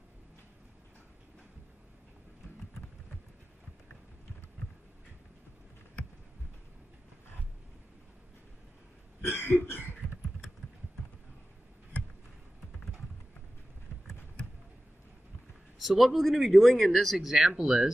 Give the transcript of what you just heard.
So what we're going to be doing in this example is,